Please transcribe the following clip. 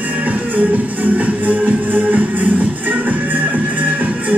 (no speech)